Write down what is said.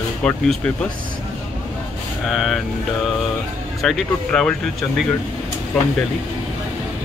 Got newspapers and excited to travel till Chandigarh from Delhi.